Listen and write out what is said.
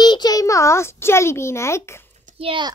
PJ Masks jelly bean egg. Yeah.